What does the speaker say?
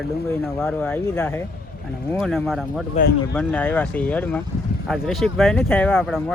ડુંગળીનો વારો આવી જાહે અને હું ને મારા મોટભાઈ બંને આવ્યા છે હેડમાં. આજ રસિકભાઈ નથી આવ્યા આપણા.